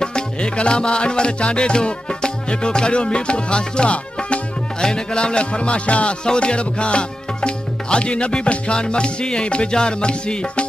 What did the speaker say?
هي ڪلام آ انور چانڊيي جو، جيڪو ڪڙيو ميرپور خاص جو آ، ۽ هن ڪلام لاءِ فرمائش آ سعودي عرب کان حاجي نبي بخش خان مگسي ۽ بجار مگسي۔